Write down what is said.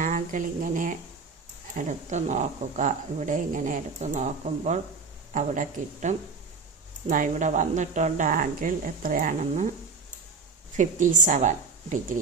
Angle ഇങ്ങനെ എടുത്ത് നോക്കുക. ഇവിടെ ഇങ്ങനെ എടുത്ത് നോക്കുമ്പോൾ അവിടെ കിട്ടും. ഇവിടെ വന്നിട്ടുണ്ട് ആംഗിൾ എത്രയാണെന്ന്, 57 ഡിഗ്രി.